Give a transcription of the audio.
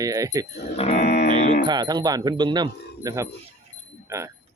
ให้ลูกค้าทั้งบ้านเพิ่นเบิ่งนำนะครับ